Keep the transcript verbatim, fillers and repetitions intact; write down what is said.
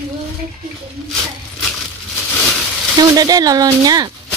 Nhưng đây đây là lo nhá.